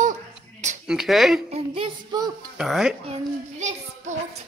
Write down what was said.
Okay. And this bolt. All right. And this bolt.